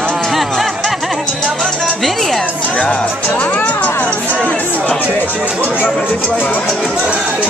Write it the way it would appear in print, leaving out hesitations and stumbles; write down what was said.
Video. Yeah.